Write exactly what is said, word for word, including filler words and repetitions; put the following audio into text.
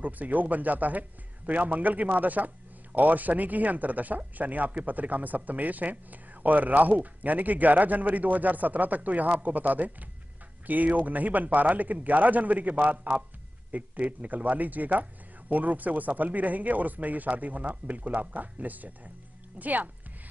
रूप से योग बन जाता है। तो यहाँ मंगल की महादशा और शनि की ही अंतर्दशा, शनि आपकी पत्रिका में सप्तमेश है और राहु यानी कि ग्यारह जनवरी दो हज़ार सत्रह तक तो यहां आपको बता दें कि ये योग नहीं बन पा रहा, लेकिन ग्यारह जनवरी के बाद आप एक डेट निकलवा लीजिएगा, पूर्ण रूप से वो सफल भी रहेंगे और उसमें ये शादी होना बिल्कुल आपका निश्चित है। जी हाँ।